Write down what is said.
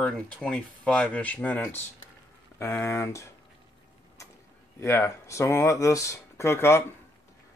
And 25-ish minutes, and yeah, so I'm gonna let this cook up.